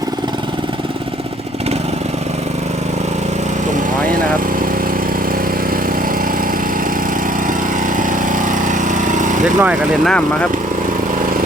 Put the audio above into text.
ต้มหอยนะครับ เล็กน้อยก็เล่นน้ำมาครับ